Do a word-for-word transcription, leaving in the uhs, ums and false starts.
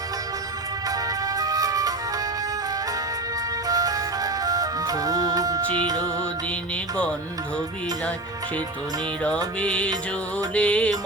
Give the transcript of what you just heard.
ধূপ চিরদিন গন্ধ বিলায়, সে তো নীরবে জ্বলে।